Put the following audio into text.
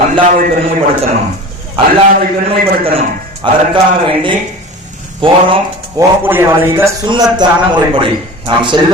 அல்லாஹ்வை பெருமைப்படுத்தணும், அல்லாஹ்வை பெருமைப்படுத்தணும். அதற்காக வேண்டி போறோம். போகக்கூடிய வழியில சுன்னத்தான முறைப்படி நாம் செல்வ.